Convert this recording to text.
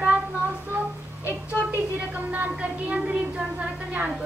प्रार्थना हो सो एक छोटी सी रकम दान करके यहाँ गरीब जनता का कल्याण।